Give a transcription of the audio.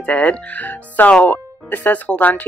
Did. So it says hold on to